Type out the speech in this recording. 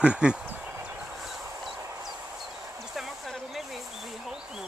Byste mohl rumy vyhoupnout.